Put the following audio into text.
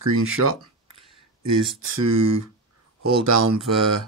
Screenshot is to hold down the